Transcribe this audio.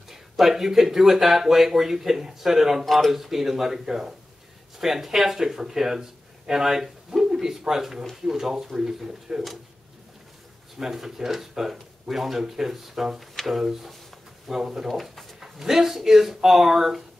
But you can do it that way, or you can set it on auto speed and let it go. It's fantastic for kids, and I wouldn't be surprised if a few adults were using it too. It's meant for kids, but we all know kids stuff does well with adults. This is our